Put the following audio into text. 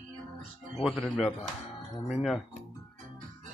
Вот, ребята, у меня.